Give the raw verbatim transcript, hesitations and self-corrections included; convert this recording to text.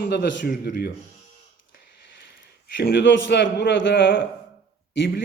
Da sürdürüyor. Şimdi dostlar, burada İblis